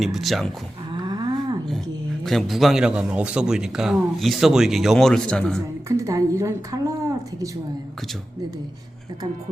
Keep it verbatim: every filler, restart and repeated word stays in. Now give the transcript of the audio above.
묻지 않고. 아, 여기에. 그냥 무광이라고 하면 없어 보이니까 어, 있어 보이게 영어를 쓰잖아. 디자인. 근데 난 이런 컬러 되게 좋아해요. 그죠? 네네. 약간.